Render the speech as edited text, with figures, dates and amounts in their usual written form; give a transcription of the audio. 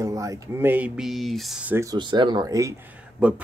Like maybe 6 or 7 or 8, but